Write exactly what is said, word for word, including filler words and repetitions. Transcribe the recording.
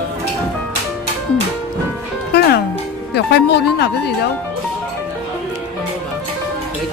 Ừ. Cái là kiểu khoai môn nó là cái gì đâu?